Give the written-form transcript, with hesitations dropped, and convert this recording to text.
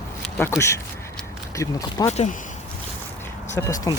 Також потрібно копати. Все по стандарту.